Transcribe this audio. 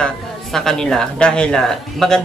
Sa kanila dahil maganda.